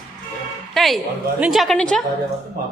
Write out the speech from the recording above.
ఏయ్, నుంచి అక్కడి నుంచో.